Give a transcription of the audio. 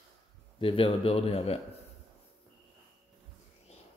The availability of it.